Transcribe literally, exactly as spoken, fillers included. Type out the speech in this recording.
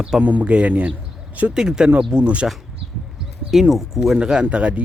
Pamamagayan yan. So tigtan wa buno sa ino kuan ka antara di.